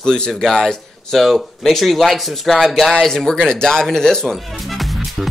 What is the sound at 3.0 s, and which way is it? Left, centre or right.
Speech, centre.